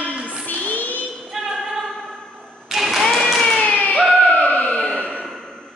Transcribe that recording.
See? Hey!